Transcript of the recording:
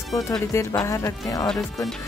इसको थोड़ी देर बाहर रखते हैं और उसको।